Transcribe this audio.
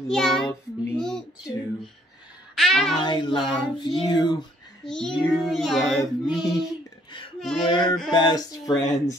Love me too. I love you. You love me. We're best friends.